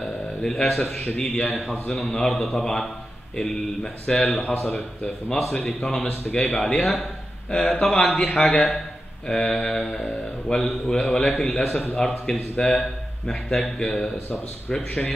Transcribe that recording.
للأسف الشديد يعني حظنا النهارده طبعا المأساة اللي حصلت في مصر، ال Economist جايبه عليها. طبعا دي حاجة، ولكن للأسف ال articles ده محتاج subscription.